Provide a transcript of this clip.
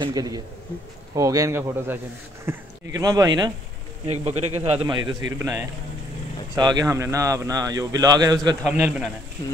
के लिए हो गया इनका फोटो सेशन। इकरमा भाई ना एक बकरे के साथ हमारी तस्वीर बनाए ताकि हमने ना अपना जो व्लॉग है उसका थंबनेल बनाना है।